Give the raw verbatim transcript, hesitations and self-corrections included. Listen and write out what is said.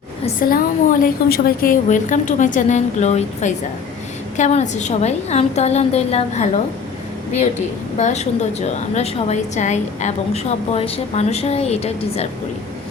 আসসালামু আলাইকুম সবাইকে, welcome to my channel Glow with Faiza. কেমন আছে সবাই? আমি তো আলহামদুলিল্লাহ ভালো। বিউটি বা সৌন্দর্য আমরা সবাই চাই এবং সব বয়সে মানুষেরাই এটা ডিজার্ভ করি।